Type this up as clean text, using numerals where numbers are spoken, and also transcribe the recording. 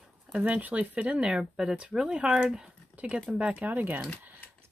eventually fit in there, but it's really hard to get them back out again.